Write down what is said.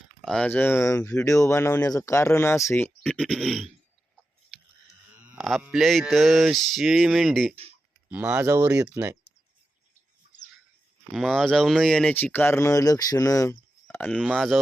आज व्हिडिओ बनवण्याचं कारण असे, आपल्या इथं शिळी मेंढी माझावर येत नाही. माझावर न येण्याची कारणं, लक्षणं आणि माझावर.